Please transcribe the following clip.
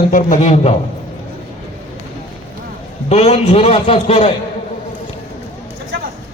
मध्ये येऊन जाऊ. 2-0 असा स्कोर आहे.